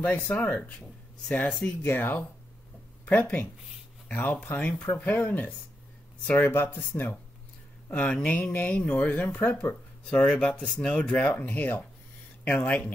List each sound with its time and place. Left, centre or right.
0.3 s speech: centre
7.9 s speech: centre